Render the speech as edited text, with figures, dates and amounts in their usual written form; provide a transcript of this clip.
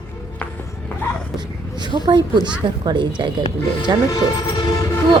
সবাই পরিষ্কার করে এই জায়গাগুলো, জানো তো। তো।